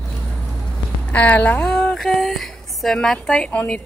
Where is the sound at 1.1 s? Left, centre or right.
Centre.